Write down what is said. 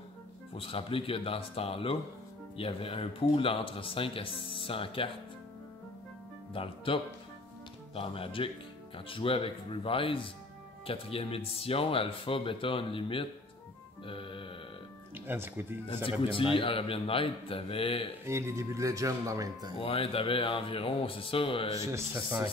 Faut se rappeler que dans ce temps-là, il y avait un pool entre 5 à 600 cartes dans le top, dans Magic. Quand tu jouais avec Revise, quatrième édition, Alpha, Beta, Unlimited, Antiquity, Antiquity, Arabian Night, t'avais. Et les débuts de Legend en même temps. Ouais, t'avais environ, c'est ça, 600.